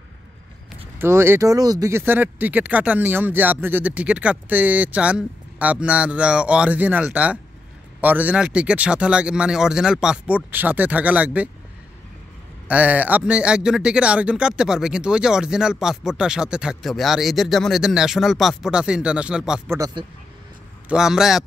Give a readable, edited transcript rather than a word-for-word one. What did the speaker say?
তো এটা হলো উজবেকিস্তানের টিকিট কাটার নিয়ম, যে আপনি যদি টিকিট কাটতে চান আপনার অরিজিনাল টিকিট সাথে লাগে, মানে অরিজিনাল পাসপোর্ট সাথে থাকা লাগবে। আপনি একজনের টিকিট আরেকজন কাটতে পারবে, কিন্তু ওই যে অরিজিনাল পাসপোর্টটা সাথে থাকতে হবে। আর এদের যেমন এদের ন্যাশনাল পাসপোর্ট আছে, ইন্টারন্যাশনাল পাসপোর্ট আছে। তো আমরা এত